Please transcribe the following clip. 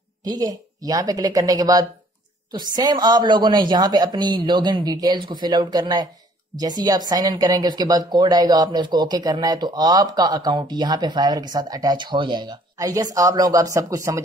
ठीक है, यहाँ पे क्लिक करने के बाद तो सेम आप लोगों ने यहाँ पे अपनी लॉगिन डिटेल्स को फिल आउट करना है। जैसे ही आप साइन इन करेंगे उसके बाद कोड आएगा, आपने उसको ओके करना है, तो आपका अकाउंट यहाँ पे फाइवर के साथ अटैच हो जाएगा। I guess आप लोगों को आप सब कुछ समझ।